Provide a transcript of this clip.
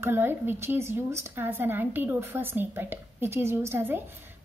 Alkaloid which is used as an antidote for snake bite, which is used as a